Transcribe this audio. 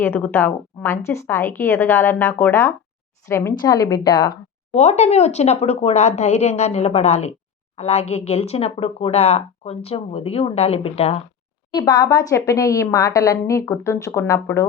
ఎదుగుతావు. మంచి స్థాయికి ఎదగాలన్నా కూడా శ్రమించాలి బిడ్డ. ఓటమి వచ్చినప్పుడు కూడా ధైర్యంగా నిలబడాలి. అలాగే గెలిచినప్పుడు కూడా కొంచెం ఒదిగి ఉండాలి బిడ్డ. ఈ బాబా చెప్పిన ఈ మాటలన్నీ గుర్తుంచుకున్నప్పుడు.